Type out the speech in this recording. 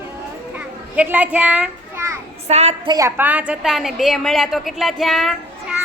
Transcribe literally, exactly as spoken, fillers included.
કેટલા થયા? સાત થયા. પાંચ હતા અને બે મળ્યા તો કેટલા થયા?